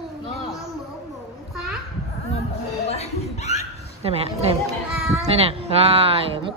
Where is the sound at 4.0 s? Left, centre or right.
Centre.